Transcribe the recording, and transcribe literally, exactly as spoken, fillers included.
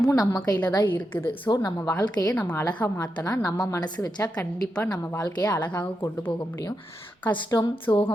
நம்ம கையில் தான் இருக்குது. ஸோ நம்ம வாழ்க்கையை நம்ம அழகாக மாற்றலாம். நம்ம மனசு வச்சா கண்டிப்பாக நம்ம வாழ்க்கையை அழகாக கொண்டு போக முடியும். கஷ்டம், சோகம்.